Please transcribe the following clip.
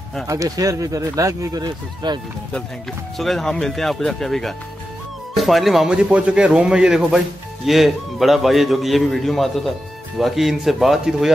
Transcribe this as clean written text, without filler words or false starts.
आगे शेयर भी करें, लाइक भी करें, सब्सक्राइब भी करें। चल thank you. So guys हम मिलते हैं आपको जाके अभी घर। फाइनली मामू जी पहुंच चुके हैं रूम में। ये देखो भाई, ये बड़ा भाई है जो कि ये भी वीडियो में आता था। बाकी इनसे बातचीत हुई।